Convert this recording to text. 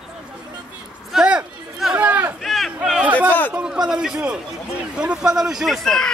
Steph! Stéphane, tombe pas dans le jeu. Tombe pas dans le jeu, Steph.